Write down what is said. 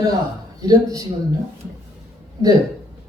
이런 뜻이거든요. 근데